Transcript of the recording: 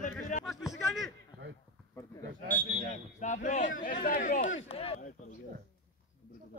Σταυρό, Σταυρό.